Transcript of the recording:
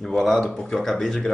Embolado porque eu acabei de